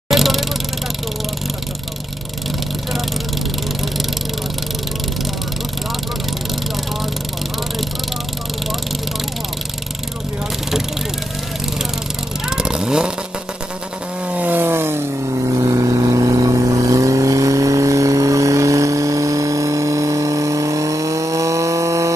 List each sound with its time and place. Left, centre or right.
0.1 s vehicle: centre
12.4 s vehicle: centre
14.3 s vehicle: right
15.2 s vehicle: right